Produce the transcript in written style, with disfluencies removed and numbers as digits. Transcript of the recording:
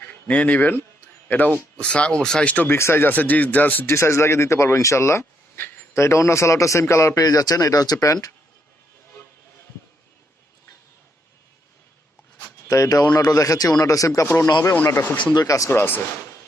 নিয়ে নেবেন। এটাও সাইজটাও বিগ সাইজ আছে, জি সাইজ লাগে দিতে পারবো ইনশাল্লাহ। তো এটা অন্য সালোয়ারটা সেম কালার পেয়ে যাচ্ছেন। এটা হচ্ছে প্যান্ট। তাই এটা ওনাটা দেখাচ্ছি, ওনাটা সেম কাপড় ওনা হবে, ওনাটা খুব সুন্দর কাজ করা আছে।